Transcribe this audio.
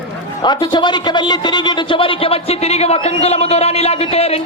అటు చివరికి వెళ్ళి తిరిగి ఇటు చివరికి వచ్చి తిరిగి ఒక అంగుళము దూరాన్ని లాగితే.